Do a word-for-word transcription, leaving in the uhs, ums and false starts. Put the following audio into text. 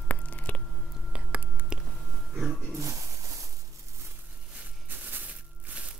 Canela, la canela.